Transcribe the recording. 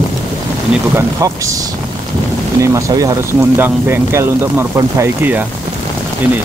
Ini bukan hoax. Ini Mas Awi harus ngundang bengkel untuk memperbaiki ya. Ini.